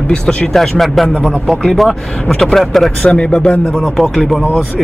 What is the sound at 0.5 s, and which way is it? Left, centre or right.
Speech, centre.